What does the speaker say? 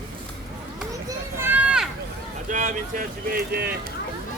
가자 민채야, 집에 이제.